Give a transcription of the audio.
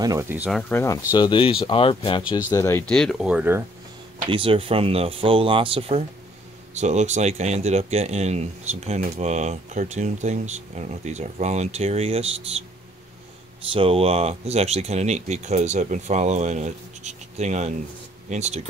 I know what these are. Right on. So these are patches that I did order. These are from the Foulosopher. So it looks like I ended up getting some kind of cartoon things. I don't know what these are. Voluntarists. So this is actually kind of neat because I've been following a thing on Instagram.